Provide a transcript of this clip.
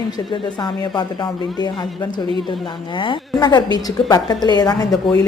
நிமிஷத்துல இந்த சாமியை பார்த்துட்டோம் அப்படின்ட்டு என் ஹஸ்பண்ட் சொல்லிக்கிட்டு இருந்தாங்க. நகர் பீச்சுக்கு பக்கத்துலேயே தாங்க இந்த கோயில்.